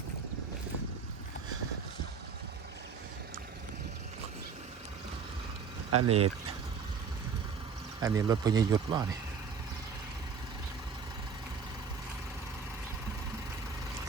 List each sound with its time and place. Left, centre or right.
5.9 s speech: right
8.0 s speech: centre